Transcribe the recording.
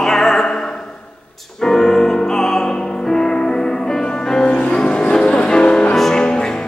To a girl. She went.